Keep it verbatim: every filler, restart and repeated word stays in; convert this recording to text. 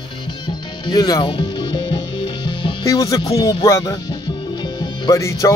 You know, he was a cool brother, but he told